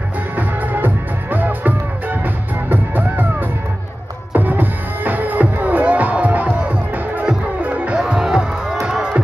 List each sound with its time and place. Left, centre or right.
0.4 s music: right
8.1 s music: centre